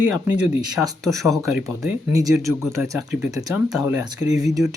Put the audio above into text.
আপনি যদি স্বাস্থ্য সহকারী পদে নিজের যোগ্যতায় চাকরি পেতে চান, তাহলে আজকের এই ভিডিওটি।